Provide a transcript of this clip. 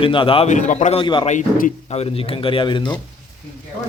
വരുന്നു, അതാ വരുന്നു. പപ്പടമൊക്കെ നോക്കി വെറൈറ്റി ആ വരുന്നു. ചിക്കൻ കറിയാ വരുന്നു.